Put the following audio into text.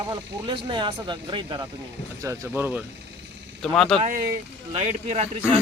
आम्हाला पुरलेच नाही असं गृहीत धरा तुम्ही. अच्छा, बरोबर. तर मग आता काय लाईट बी रात्रीच्या.